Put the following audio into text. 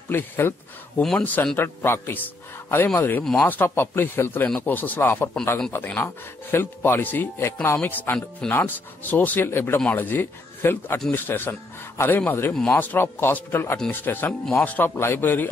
Public health, woman centred practice. அதே மாதிரி master of public ஹெல்த்தில் என்ன கோர்சஸ்லாம் ஆஃபர் பண்ணுறாங்கன்னு பார்த்தீங்கன்னா health policy, economics and finance, social epidemiology, health administration. அதே மாதிரி master of hospital administration, master of library.